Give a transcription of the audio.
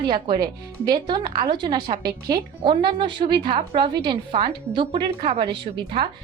করে। বেতন আলোচনা সাপেক্ষে। অন্যান্য সুবিধা প্রভিডেন্ট ফান্ড, দুপুরের খাবারের সুবিধা।